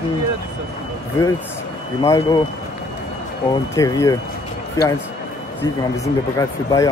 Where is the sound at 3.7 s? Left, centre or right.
Centre.